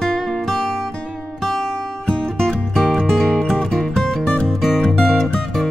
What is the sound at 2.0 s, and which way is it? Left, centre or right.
Music, centre.